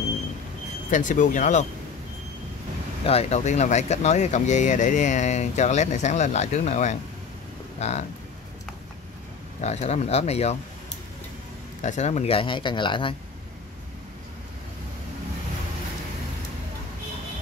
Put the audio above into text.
fan CPU cho nó luôn. Rồi đầu tiên là phải kết nối cái cọng dây để cho cái led này sáng lên lại trước nè các bạn. Đó. Rồi sau đó mình ốp này vô. Rồi sau đó mình gài hai cần này lại thôi.